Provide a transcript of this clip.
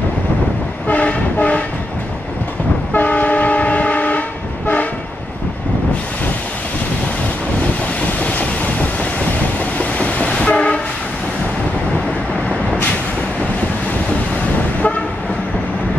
(no speech)